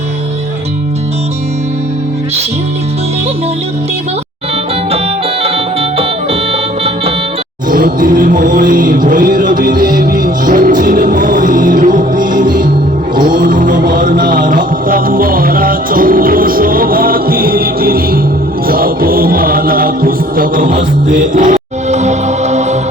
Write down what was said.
শিউলি ফুলের নলক দেব। জ্যোতির্ময়ী ভৈরবী দেবী সচ্চিন্ময়ী রূপিণী, অরুণ বর্ণা রক্তাম্বরা চন্দ্র শোভা কিরীটিনী, জপমালা পুস্তক হস্তে।